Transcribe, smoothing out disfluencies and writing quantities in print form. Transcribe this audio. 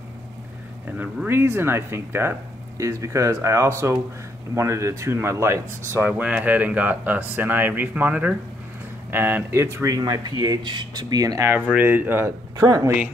And the reason I think that is because I also wanted to tune my lights. So I went ahead and got a Seneye reef monitor, and it's reading my pH to be an average, currently